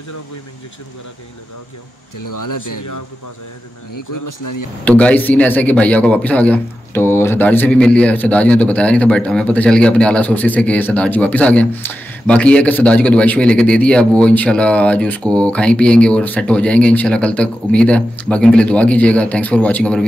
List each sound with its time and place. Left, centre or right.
2.1 s speech: left
4.8 s a man's voice: centre